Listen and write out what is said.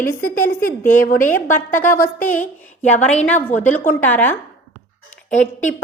తెలిసి తెలిసి దేవుడే భర్తగా వస్తే ఎవరైనా వదులుకుంటారా? ఎట్టి